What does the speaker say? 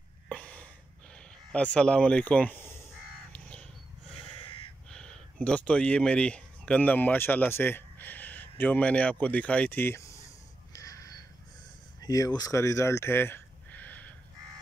अस्सलाम वालेकुम दोस्तों, ये मेरी गंदम माशाल्लाह से जो मैंने आपको दिखाई थी, ये उसका रिज़ल्ट है।